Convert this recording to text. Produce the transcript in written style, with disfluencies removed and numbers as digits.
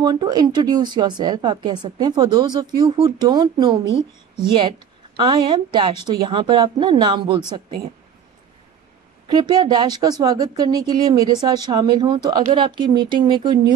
Want to introduce yourself, आप कह सकते हैं for those of you who don't know me yet, I am dash. तो यहाँ पर आप अपना नाम बोल सकते हैं। कृपया डैश का स्वागत करने के लिए मेरे साथ शामिल हों। तो अगर आपकी मीटिंग में कोई न्यू